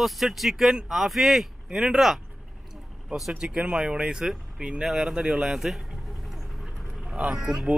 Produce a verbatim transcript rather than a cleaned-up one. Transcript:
Roasted chicken ആഫിയേ എങ്ങനെയുണ്ടാ? Roasted chicken, mayonnaise, പിന്നെ വേറെ എന്താ ഉള്ളത് അതിനകത്ത്? ആ കുബൂസ്.